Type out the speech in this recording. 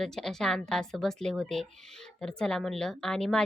शांत असं बसले होते. तर चला म्हणलं आणि.